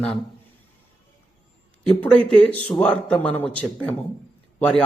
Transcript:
ఎప్పుడైతే సువార్త మనము చెప్పామో వారి